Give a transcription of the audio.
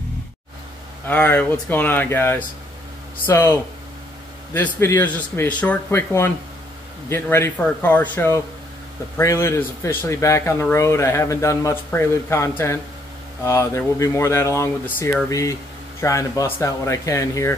All right, what's going on, guys? So this video is just gonna be a short, quick one. Getting ready for a car show. The Prelude is officially back on the road. I haven't done much Prelude content. There will be more of that along with the CRV, trying to bust out what I can here.